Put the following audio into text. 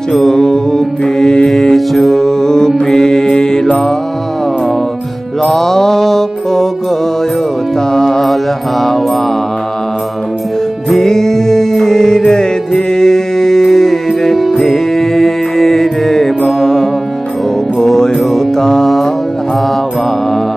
চুপি চুপি ল গয়তাল হাওয়া, ধীরে ধীরে ধীরে গয়তাল হাওয়া।